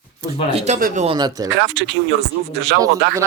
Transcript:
Pozwalają. I to by było na tyle. Krawczyk Junior znów drżał o dach.